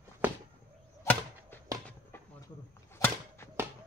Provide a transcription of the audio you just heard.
मार करो।